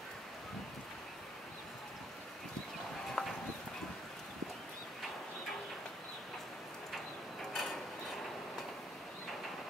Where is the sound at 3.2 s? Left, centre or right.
Centre.